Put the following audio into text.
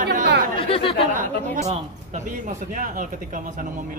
Orang. Tapi maksudnya ketika Mas Anung memilih